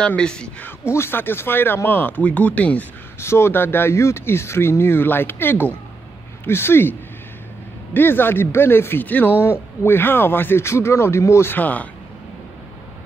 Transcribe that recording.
Mercy, who satisfy their mouth with good things, so that their youth is renewed like eagle. You see, these are the benefits we have as a children of the Most High.